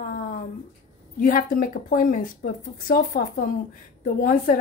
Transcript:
You have to make appointments, but so far from the ones that